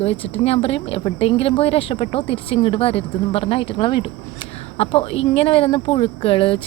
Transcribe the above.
വെച്ചിട്ട് ഞാൻ പറയും എവിടെയെങ്കിലും പോയി രക്ഷപ്പെട്ടോ, തിരിച്ചിങ്ങോട്ട് വരരുതെന്നും പറഞ്ഞ ഐറ്റങ്ങളെ വിടും. അപ്പോൾ ഇങ്ങനെ വരുന്ന പുഴുക്കൾ,